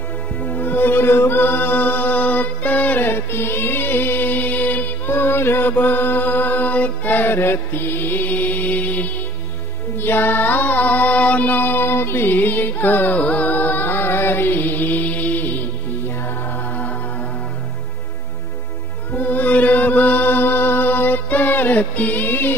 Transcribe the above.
पूर्व तरती पूर्व तरती ज्ञान बिको हरि किया। पूर्व तरती।